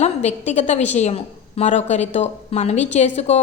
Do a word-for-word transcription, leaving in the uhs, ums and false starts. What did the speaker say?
వ్యక్తిగత విషయము. మరొకరితో మనవి చేసుకో.